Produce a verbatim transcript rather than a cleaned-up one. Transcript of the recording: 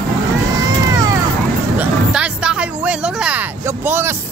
That's not how you win. Look at that. Your ball got.